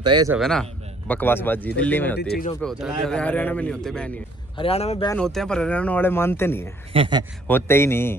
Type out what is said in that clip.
ये सब है ना बकवासबाजी दिल्ली में होती है। चीजों पे होता है, हरियाणा में नहीं होते बैन। ही हरियाणा में बैन होते हैं पर हरियाणा वाले मानते नहीं है। होते ही नहीं।